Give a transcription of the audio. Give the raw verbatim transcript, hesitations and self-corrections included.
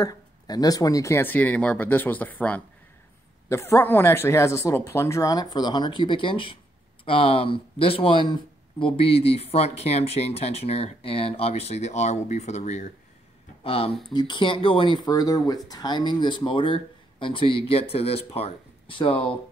And this one you can't see it anymore, but this was the front. The front one actually has this little plunger on it for the hundred cubic inch. Um, this one will be the front cam chain tensioner, and obviously the R will be for the rear. Um, you can't go any further with timing this motor until you get to this part. So